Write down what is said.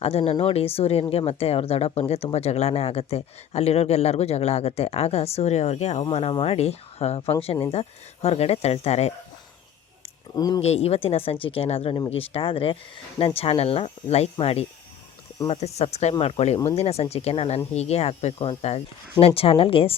ಅದನ್ನು ನೋಡಿ ಸೂರ್ಯನಿಗೆ ಮತ್ತು ಅವ್ರ ದೊಡ್ಡಪ್ಪನಿಗೆ ತುಂಬ ಜಗಳನೇ ಆಗುತ್ತೆ. ಅಲ್ಲಿರೋರಿಗೆಲ್ಲರಿಗೂ ಜಗಳ ಆಗುತ್ತೆ. ಆಗ ಸೂರ್ಯ ಅವ್ರಿಗೆ ಅವಮಾನ ಮಾಡಿ ಫಂಕ್ಷನ್ನಿಂದ ಹೊರಗಡೆ ತಳ್ತಾರೆ. ನಿಮಗೆ ಇವತ್ತಿನ ಸಂಚಿಕೆ ಏನಾದರೂ ನಿಮಗೆ ಇಷ್ಟ ಆದರೆ ನನ್ನ ಚಾನಲ್ನ ಲೈಕ್ ಮಾಡಿ ಮತ್ತು ಸಬ್ಸ್ಕ್ರೈಬ್ ಮಾಡ್ಕೊಳ್ಳಿ. ಮುಂದಿನ ಸಂಚಿಕೆನ ನಾನು ಹೀಗೆ ಹಾಕಬೇಕು ಅಂತ ನನ್ನ ಚಾನಲ್ಗೆ.